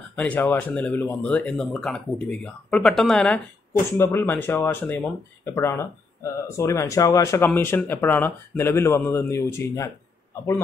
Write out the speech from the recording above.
മനുഷ്യാവകാശം നിലവിൽ വന്നത് എന്ന് നമ്മൾ കണക്ക് കൂട്ടി വയ്ക്കുക. അപ്പോൾ പെട്ടെന്ന് തന്നെ ക്വസ്റ്റ്യൻ പേപ്പറിൽ മനുഷ്യാവകാശ നിയമം എപ്പോഴാണ്, സോറി, മനുഷ്യാവകാശ കമ്മീഷൻ എപ്പോഴാണ് നിലവിൽ വന്നതെന്ന് ചോദിച്ചു കഴിഞ്ഞാൽ അപ്പോൾ.